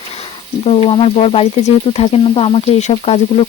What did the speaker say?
তো আমার বর বাড়িতে যেহেতু থাকে না, তো আমাকে এইসব কাজগুলো।